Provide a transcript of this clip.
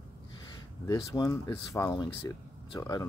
This one is following suit. So I don't